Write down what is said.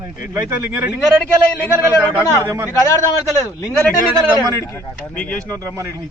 ఎట్లయితే లింగారెడ్డి లింగారెడ్డికి లీగల్ గా లేడు అంటున్నా. నీకు అదే అర్థం అవుతలేదు. లింగారెడ్డి లీగల్ గా లేడు. రమ్మని మీకు చేసిన రమ్మని.